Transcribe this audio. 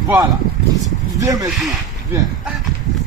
Voilà. Viens maintenant, viens.